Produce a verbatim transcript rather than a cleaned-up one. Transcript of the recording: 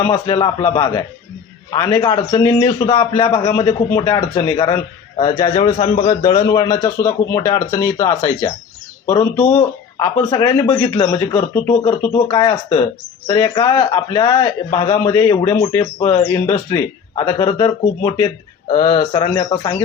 असलेला आपला भाग आहे. अनेक अडचणींनी सुद्धा आपल्या भागामध्ये खूप मोठ्या अडचणी, कारण अ, ज्या ज्यावेळेस आम्ही बघा दळणवळणाच्या सुद्धा खूप मोठ्या अडचणी इथं असायच्या. परंतु आपण सगळ्यांनी बघितलं म्हणजे कर्तृत्व कर्तृत्व काय असतं, तर एका आपल्या भागामध्ये एवढे मोठे इंडस्ट्री, आता खरं तर खूप मोठे अ, सरांनी आता सांगितलं.